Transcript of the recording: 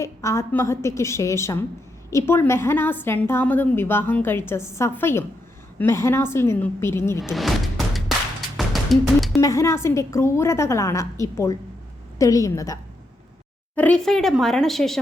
ആത്മഹത്യയ്ക്ക് ശേഷം ഇപ്പോൾ മെഹനാസ് രണ്ടാമതും വിവാഹം കഴിച്ച സഫയും മെഹനാസിൽ നിന്നും പിരിഞ്ഞിരിക്കുന്നു. മെഹനാസിന്റെ ക്രൂരതകളാണ് ഇപ്പോൾ തെളിയുന്നത്. റിഫയുടെ മരണശേഷം.